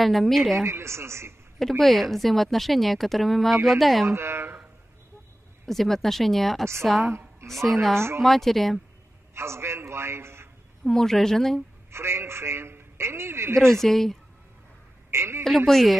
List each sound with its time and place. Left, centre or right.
0.0 s speech: centre
0.7 s a woman's voice: right
1.6 s speech: centre
4.1 s speech: right
5.7 s speech: centre
7.1 s a sound: right
7.4 s speech: centre
9.3 s a man's voice: right
10.8 s a woman's voice: centre
11.9 s a man's voice: right
13.6 s speech: centre
15.0 s a sound: right
15.4 s speech: centre